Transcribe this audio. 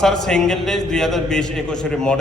Sir single disc, 2020-21-এর model.